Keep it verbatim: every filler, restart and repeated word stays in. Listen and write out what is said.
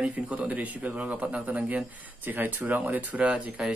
Pin code ode recipe baro gapat nakta nanggen jekai Turang ode Tura jekai.